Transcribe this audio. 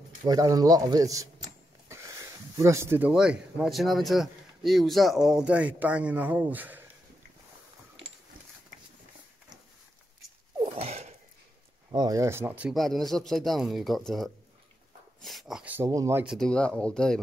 Right, and a lot of it's rusted away. Imagine having to use that all day, banging the holes. Oh yeah, it's not too bad when it's upside down. You've got to... Fuck, so I wouldn't like to do that all day.